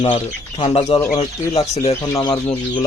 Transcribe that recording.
আপনার ঠান্ডা জ্বর অনেকটাই লাগছিল, এখন আমার মুরগিগুলো।